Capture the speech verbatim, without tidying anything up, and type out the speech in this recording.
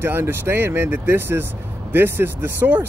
To understand, man, that this is this is the source.